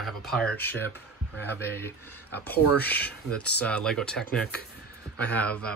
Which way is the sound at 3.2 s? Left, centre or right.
Centre.